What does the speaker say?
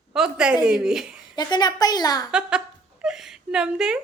ಹೋಗ್ತಾ ಇದ್ದೀವಿ. ಯಾಕಂದ್ರೆ ಅಪ್ಪ ಇಲ್ಲ. ನಮ್ದೇ.